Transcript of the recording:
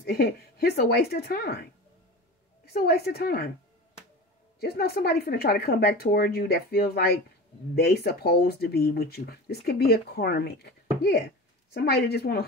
It's a waste of time. It's a waste of time. Just know somebody finna try to come back towards you that feels like they supposed to be with you. This could be a karmic. Yeah. Somebody that just want to